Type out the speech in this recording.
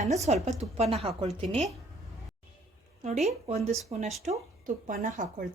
ನಾನು ಸ್ವಲ್ಪ ತುಪ್ಪನ ಹಾಕ್ಕೊಳ್ತೀನಿ. ನೋಡಿ, 1 ಸ್ಪೂನಷ್ಟು ತುಪ್ಪನ ಹಾಕ್ಕೊಳ್ತೀನಿ.